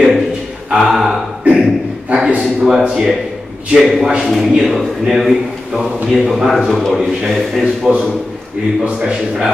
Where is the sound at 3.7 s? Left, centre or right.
Centre.